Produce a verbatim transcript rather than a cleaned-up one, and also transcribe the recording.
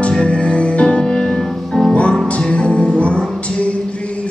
Two, one, two, one, two, three.